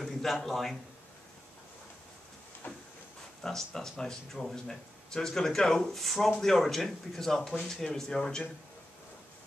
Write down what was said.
To be that line. That's nicely drawn, isn't it? So it's going to go from the origin, because our point here is the origin,